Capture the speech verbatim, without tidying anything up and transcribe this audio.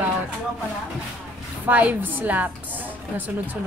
About five slaps na sunod-sunod.